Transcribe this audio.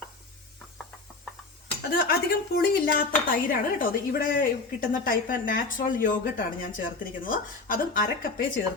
അത് അധികം പുളിയില്ലാത്ത തൈരാണ് കേട്ടോ. അത് ഇവിടെ കിട്ടുന്ന ടൈപ്പ് നാച്ചുറൽ യോഗട്ടാണ് ഞാൻ ചേർത്തിരിക്കുന്നത്. അതും അരക്കപ്പേ.